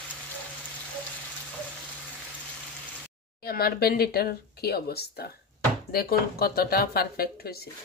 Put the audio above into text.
আমার ভেন্ডিটার কি অবস্থা দেখুন, কতটা পারফেক্ট হয়েছে।